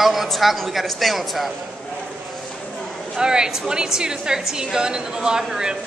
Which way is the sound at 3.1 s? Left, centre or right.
Centre.